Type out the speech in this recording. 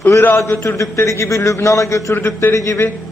Irak'a götürdükleri gibi, Lübnan'a götürdükleri gibi.